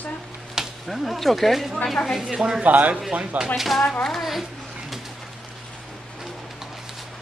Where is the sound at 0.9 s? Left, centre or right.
Centre.